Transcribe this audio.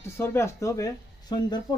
সর্বে আসতে হবে সন্ধ্যার পর।